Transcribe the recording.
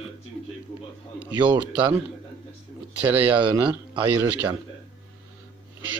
Yoğurttan tereyağını ayırırken.